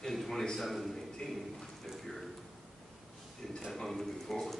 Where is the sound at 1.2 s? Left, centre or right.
Centre.